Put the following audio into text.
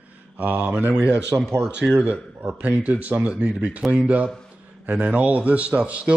And then we have some parts here that are painted, some that need to be cleaned up. And then all of this stuff still